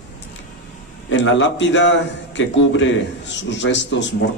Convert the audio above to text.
En la lápida que cubre sus restos mortales.